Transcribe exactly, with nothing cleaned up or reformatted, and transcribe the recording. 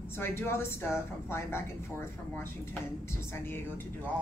So I do all this stuff. I'm flying back and forth from Washington to San Diego to do all.